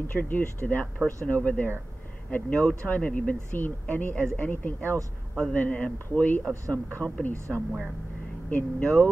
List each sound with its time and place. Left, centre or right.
0.1 s speech: left
8.5 s speech: left